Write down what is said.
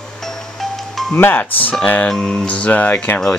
Mats, and I can't really